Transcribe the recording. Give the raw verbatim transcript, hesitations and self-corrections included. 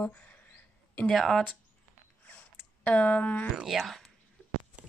In der Art. Ähm, ja.